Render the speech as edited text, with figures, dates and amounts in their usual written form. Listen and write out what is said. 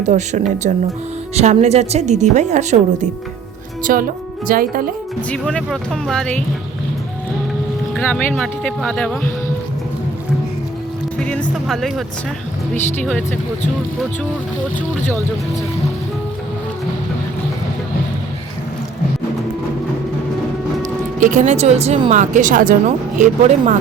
দর্শনের জন্য। সামনে যাচ্ছে দিদিভাই আর সৌরদীপ। চলো যাই তাহলে। জীবনে প্রথমবার এই গ্রামের মাটিতে পা দেওয়া। এক্সপিরিয়েন্স তো ভালোই হচ্ছে। বৃষ্টি হয়েছে, প্রচুর প্রচুর প্রচুর জল জমেছে। এখানে চলছে মাকে সাজানো, এরপরে মা।